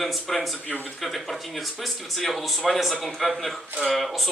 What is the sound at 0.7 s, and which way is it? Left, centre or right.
Speech, left.